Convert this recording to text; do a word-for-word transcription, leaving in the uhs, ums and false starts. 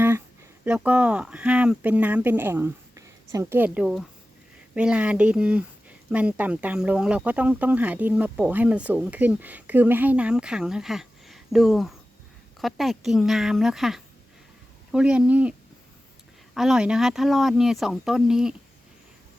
แล้วก็ห้ามเป็นน้ำเป็นแอ่ง สังเกตดู เวลาดินมันต่ำๆลง เราก็ต้องต้องหาดินมาโปะให้มันสูงขึ้น คือไม่ให้น้ำขังอะค่ะ ดูเขาแตกกิ่งงามแล้วค่ะ ทุเรียนนี่ อร่อยนะคะ ถ้ารอดเนี่ยสองต้นนี้